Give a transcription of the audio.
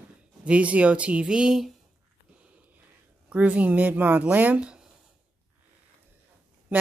Vizio TV, Groovy Mid-Mod lamp,